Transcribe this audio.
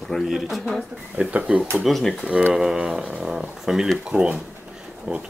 Проверить. Это такой художник по фамилии Крон. Вот.